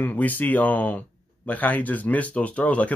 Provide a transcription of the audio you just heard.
We see like how he just missed those throws. Like